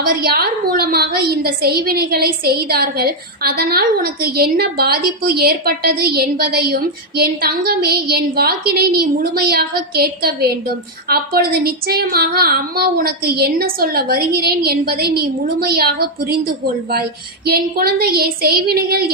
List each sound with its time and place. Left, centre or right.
0.0 s a woman's voice: right